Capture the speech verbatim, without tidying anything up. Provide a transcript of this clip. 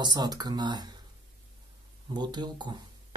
Насадка на бутылку.